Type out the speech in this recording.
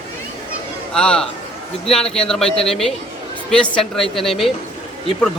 విజ్ఞాన కేంద్రం అయితేనేమి, స్పేస్ సెంటర్ అయితేనేమి, ఇప్పుడు.